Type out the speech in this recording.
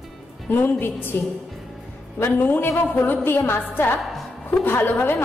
নুন দিচ্ছি। এবার নুন এবং হলুদ দিয়ে মাছটা খুব ভালোভাবে।